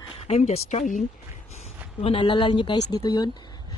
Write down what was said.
I'm just trying. Oh, naalala niyo guys, dito yun.